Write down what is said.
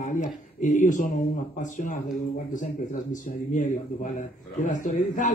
E io sono un appassionato, guardo sempre le trasmissioni di Mieli quando parla della storia d'Italia.